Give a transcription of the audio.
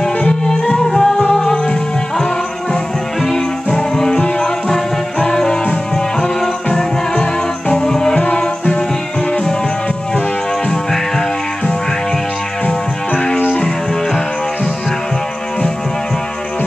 In a row, up went the briefcase, up went the cover, open now for all to view. I love you, I need you, I still love you so.